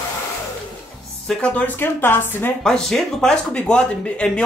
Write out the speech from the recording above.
Secador esquentasse, né? Mas, gente, não parece que o bigode é meu.